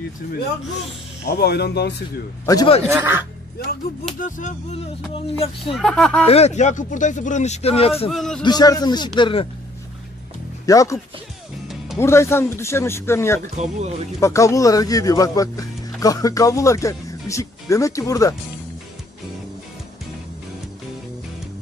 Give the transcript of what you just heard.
Getirmedi. Yakup. Abi ayran dans ediyor. Acaba Yakup buradaysa bunu onu yaksın. Evet, Yakup buradaysa buranın ışıklarını yaksın. Dışarısının ışıklarını. Yakup buradaysan bu dışarının ışıklarını yak. Abi kablolar hareket Bak kablolar hareket ediyor. Bak bak. Kablolar ışık demek ki burada.